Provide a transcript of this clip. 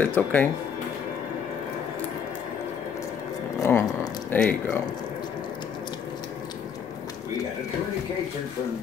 It's okay. Oh, there you go. We had a communication from